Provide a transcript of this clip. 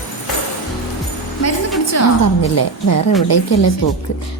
മരുന്ന് കുടിച്ചോ? ഞാൻ പറഞ്ഞില്ലേ, വേറെ എവിടേക്കല്ലേ പോക്ക്.